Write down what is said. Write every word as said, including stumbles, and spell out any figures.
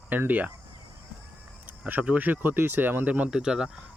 India. আর সবচেয়ে বেশি ক্ষতি হয়েছে আমাদের মধ্যে যারা।